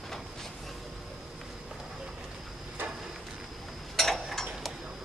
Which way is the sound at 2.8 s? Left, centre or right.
Right.